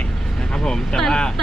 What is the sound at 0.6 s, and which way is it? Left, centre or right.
Speech, centre.